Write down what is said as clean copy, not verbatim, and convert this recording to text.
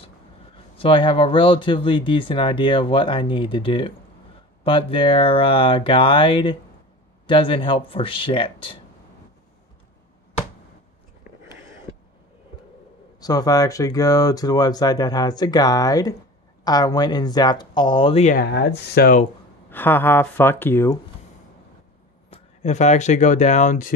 So I have a relatively decent idea of what I need to do. But their guide doesn't help for shit. So if I actually go to the website that has the guide, I went and zapped all the ads, so haha, fuck you. If I actually go down to